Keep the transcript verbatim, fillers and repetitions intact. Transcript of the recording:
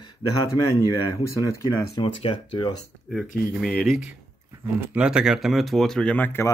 De hát mennyivel? huszonöt kilenc nyolc kettő, azt ők így mérik. Letekertem öt voltra, ugye meg kell.